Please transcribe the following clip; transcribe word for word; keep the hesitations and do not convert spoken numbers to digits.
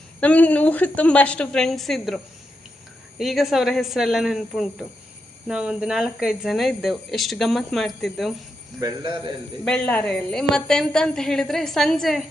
ನಮ್ಮ ಊರು ತುಂಬ ಅಷ್ಟು ಫ್ರೆಂಡ್ಸ್ ಇದ್ದರು. ಈಗ ಸಹ ಅವರ ಹೆಸರೆಲ್ಲ ನೆನಪುಂಟು. ನಾವೊಂದು ನಾಲ್ಕೈದು ಜನ ಇದ್ದೆವು, ಎಷ್ಟು ಗಮ್ಮತ್ತು ಮಾಡ್ತಿದ್ದೆವು. ಬೆಳ್ಳಾರೆಯಲ್ಲಿ. ಬೆಳ್ಳಾರೆಯಲ್ಲಿ. ಮತ್ತೆಂತ ಅಂತ ಹೇಳಿದರೆ ಸಂಜೆ.